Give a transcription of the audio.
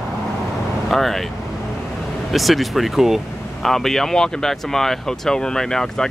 All right, this city's pretty cool. But yeah, I'm walking back to my hotel room right now because I